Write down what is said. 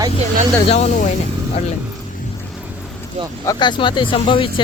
અંદર જવાનું હોય ને એટલે જો આકાશમાંથી સંભવિત છે.